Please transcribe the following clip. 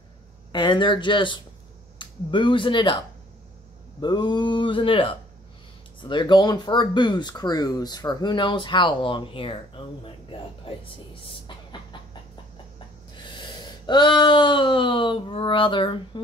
And they're just boozing it up. Boozing it up. So they're going for a booze cruise for who knows how long here. Oh my God, Pisces. Oh, brother.